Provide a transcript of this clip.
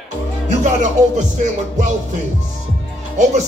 You got to understand what wealth is.